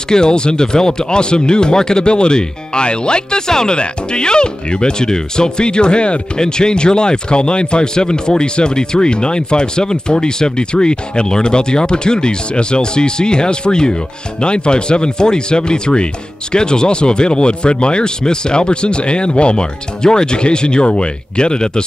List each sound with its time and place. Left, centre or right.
0.1 s speech: left
6.4 s speech: left